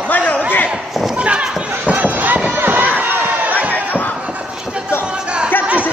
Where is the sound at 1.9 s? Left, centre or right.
Right.